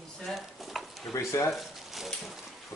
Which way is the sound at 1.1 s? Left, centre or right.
Left.